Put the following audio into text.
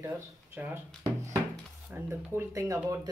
Jar. And the cool thing about